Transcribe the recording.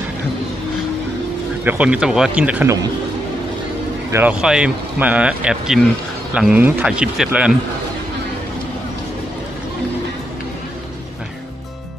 เดี๋ยวคนก็จะบอกว่ากินแต่ขนม เดี๋ยวเราค่อยมาแอบกินหลังถ่ายคลิปเสร็จแล้วกัน